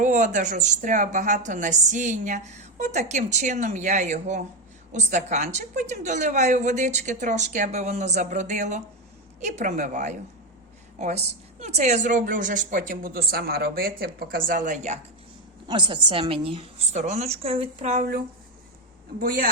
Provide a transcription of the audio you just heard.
Продажу ж треба багато насіння. Отаким чином я його у стаканчик, потім доливаю водички трошки, аби воно забродило, і промиваю. Ось. Ну, це я зроблю вже ж потім буду сама робити, показала як. Ось оце мені в стороночку я відправлю. Бо я